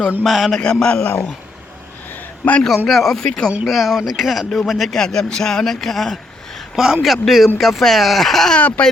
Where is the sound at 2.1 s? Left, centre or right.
Left.